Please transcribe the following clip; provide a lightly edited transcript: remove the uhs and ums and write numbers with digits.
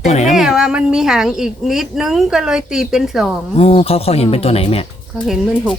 ตัวไหนนะแม่ ว่ามันมีหางอีกนิดนึงก็เลยตีเป็น2 อ๋อเขาเห็นเป็นตัวไหนแม่ เขาเห็นเป็น6